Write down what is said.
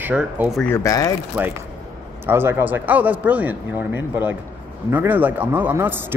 Shirt over your bag. Like, I was like, oh, that's brilliant. You know what I mean? But like, I'm not gonna like, I'm not stupid.